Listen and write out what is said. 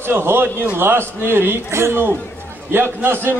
Сьогодні власний рік минув, як на землі.